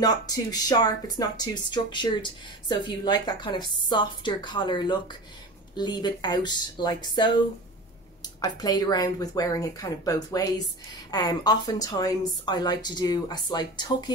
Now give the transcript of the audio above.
Not too sharp, it's not too structured. So if you like that kind of softer collar look, leave it out like so. I've played around with wearing it kind of both ways. Oftentimes I like to do a slight tuck.